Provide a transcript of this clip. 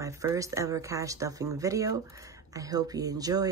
My first ever cash stuffing video. I hope you enjoy.